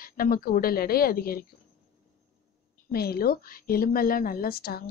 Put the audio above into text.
நமக்கு உடல் எடை அதிகரிக்கும். மேலும் எலும்பெல்லாம் நல்லா ஸ்ட்ராங்.